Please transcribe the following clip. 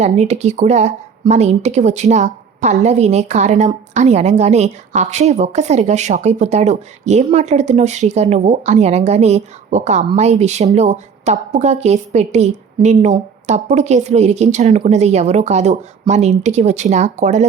అన్నిటికీ కూడా మన ఇంటికి వచ్చిన పల్లవినే కారణం అని అనగానే అక్షయ్ ఒక్కసారిగా షాక్ అయిపోతాడు. ఏం మాట్లాడుతున్నావు శ్రీకర్ నువ్వు అని అనగానే, ఒక అమ్మాయి విషయంలో తప్పుగా కేసు పెట్టి నిన్ను తప్పుడు కేసులో ఇరికించాలనుకున్నది ఎవరో కాదు, మన ఇంటికి వచ్చిన కోడల.